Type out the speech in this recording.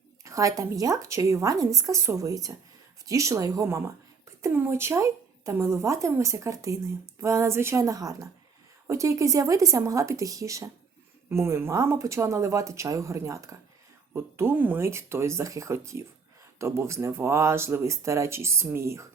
Хай там як, чаювання не скасовується, втішила його мама. Питимемо чай та милуватимемося картиною. Вона надзвичайно гарна. От тільки з'явитися могла б і тихіше. Мумі-мама почала наливати чай у горнятка. У ту мить хтось захихотів. То був зневажливий старечий сміх.